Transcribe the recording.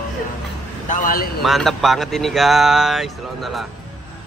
Tak walik lho. Mantep banget ini, guys. Delok lah.